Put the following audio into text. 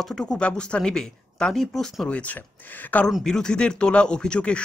কতটুকু ব্যবস্থা নেবে তা নিয়ে প্রশ্ন রয়েছে, কারণ বিরোধীদের তোলা অভিযোগের।